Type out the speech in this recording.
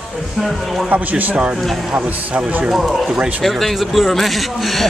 How was your start and how was the race? Everything's a blur, man.